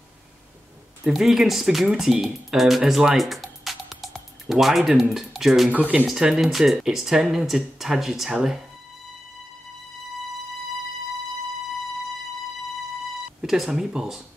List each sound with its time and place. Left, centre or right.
1.0 s speech: centre
2.8 s music: centre
4.5 s speech: centre
5.7 s speech: right
6.1 s speech: centre
13.4 s speech: centre